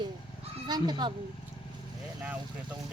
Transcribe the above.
জানতে পাবো। না, উপরে তো।